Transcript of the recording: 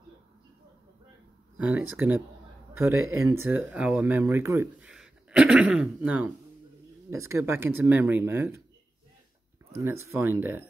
And it's going to put it into our memory group. Now, let's go back into memory mode and let's find it.